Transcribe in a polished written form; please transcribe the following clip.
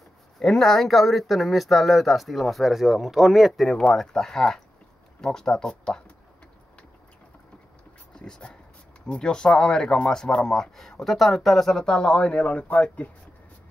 Enkä yrittänyt mistään löytää sitä ilmaisversioita, mutta on miettinyt vaan, että häh, onks tää totta? Siis, mut jossain Amerikan maassa varmaan. Otetaan nyt tällä aineella nyt kaikki.